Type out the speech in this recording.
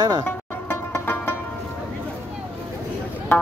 ना।